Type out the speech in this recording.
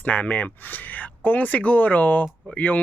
Namin. Kung siguro yung